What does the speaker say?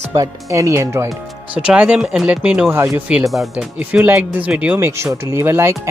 but any Android. So try them and let me know how you feel about them. If you liked this video, make sure to leave a like.